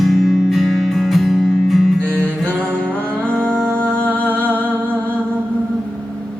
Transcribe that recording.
내가.